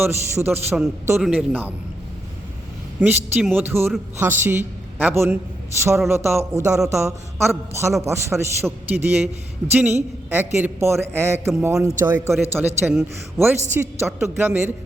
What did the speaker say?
সুদর্শন তরুণের নাম। মিষ্টি মধুর হাসি এবং সরলতা, উদারতা আর ভালোবাসার শক্তি দিয়ে যিনি একের পর এক মন জয় করে চলেছেন ওয়েডসি চট্টগ্রামের।